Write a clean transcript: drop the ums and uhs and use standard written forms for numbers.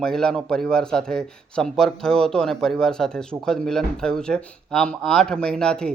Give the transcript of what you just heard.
મહિલાનો પરિવાર સાથે સંપર્ક થયો હતો અને પરિવાર સાથે સુખદ મિલન થયું છે. આમ 8 મહિનાથી.